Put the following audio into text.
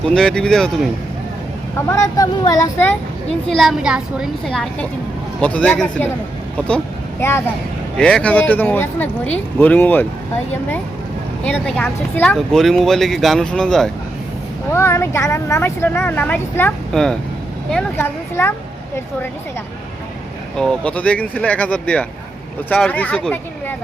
কোন জায়গায় টিভি দেখো তুমি? আমার একটা মোবাইল আছে, কিনছিলাম, এটা সরে নিছে, আরেকটা কিনবো। কত দিয়ে কিনছিলে? কত? 1000। 1000 টাকা মোবাইল? আছে না ঘড়ি। গড়ি মোবাইল। ওই এমনি এটাতে গান শুনছিলাম। তো গড়ি মোবাইলে কি গানও শোনা যায়? ও, আমি গান নামাইছিল না, নামাই দিছিলাম। হ্যাঁ। কেন গান শুনছিলাম, এর সরে নিছে গা। ও, কত দিয়ে কিনছিলে? 1000 দিয়া। তো চার্জ দিছো কই? আরেকটা কিনবো।